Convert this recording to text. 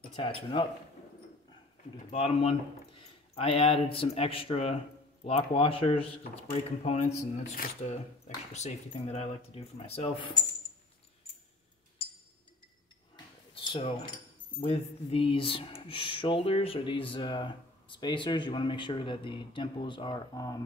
attachment up. Do the bottom one. I added some extra lockwashers because it's brake components, and that's just an extra safety thing that I like to do for myself. So with these shoulders or these spacers, you want to make sure that the dimples are on